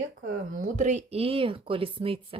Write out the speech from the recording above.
Мудрий і колісниця.